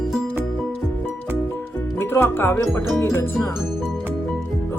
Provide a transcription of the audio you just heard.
મિત્રો, આ કાવ્ય પઠનની રચના.